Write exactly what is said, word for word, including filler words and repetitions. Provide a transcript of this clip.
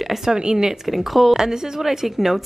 I still haven't eaten it, it's getting cold. And this is what I take notes